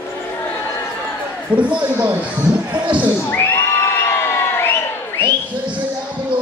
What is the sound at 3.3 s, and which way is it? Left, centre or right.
Cheering, left.